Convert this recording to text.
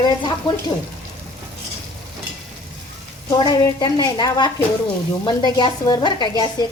वेळ झाकून ठेवू. थोडा वेळ त्यांना आहे ना वाफेवर होऊ देऊ, मंद गॅसवर बरं का. गॅस.